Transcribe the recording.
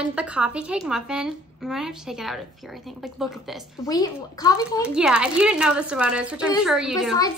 And the coffee cake muffin, I'm gonna have to take it out of here, I think. Like, look at this. Coffee cake? Yeah, if you didn't know this about us, which I'm sure you do. Besides